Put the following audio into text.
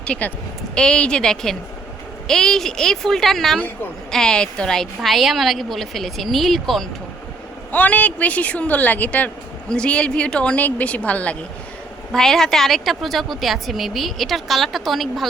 ঠিক আছে, এই যে দেখেন, এই এই ফুলটার নাম, এই তো রাইট, ভাই আমার আগে বলে ফেলেছে, নীলকণ্ঠ। অনেক বেশি সুন্দর লাগে, এটার রিয়েল ভিউটা অনেক বেশি ভালো লাগে। ভাইয়ের হাতে আরেকটা প্রজাপতি আছে মেবি, এটার কালারটা তো অনেক ভালো।